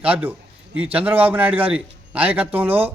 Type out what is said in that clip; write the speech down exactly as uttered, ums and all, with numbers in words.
Card ఈ చంద్రబాబు నాయుడు గారి నాయకత్వంలో.